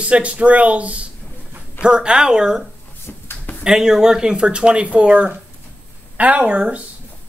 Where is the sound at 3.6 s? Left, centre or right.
Centre.